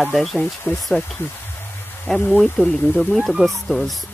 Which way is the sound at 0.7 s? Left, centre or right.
Left.